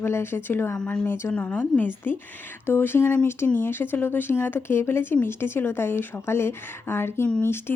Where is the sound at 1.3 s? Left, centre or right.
Left.